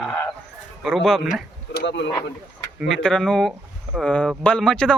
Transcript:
रुबाब ना? रुबाब म्हणून. मित्रांनो, बलमाच्या.